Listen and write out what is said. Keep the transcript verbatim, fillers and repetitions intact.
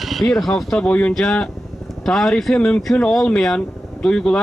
Bir hafta boyunca tarifi mümkün olmayan duygular.